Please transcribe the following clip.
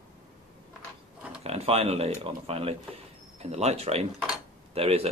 Okay, and finally, or not finally, in the light train, there is